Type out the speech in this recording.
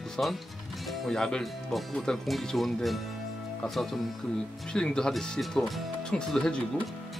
우선 뭐 약을 먹고 그다음 공기 좋은데 가서 좀 그 힐링도 하듯이 또 청소도 해주고.